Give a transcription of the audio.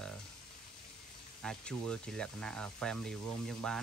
អាចជួលជាលក្ខណៈ family room យើងបាន។